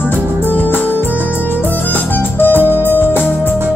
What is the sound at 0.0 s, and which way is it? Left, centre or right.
Music, left.